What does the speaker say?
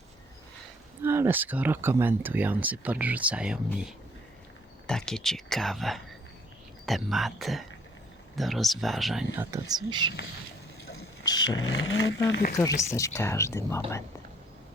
No ale skoro komentujący podrzucają mi takie ciekawe tematy do rozważań, no to cóż, trzeba wykorzystać każdy moment.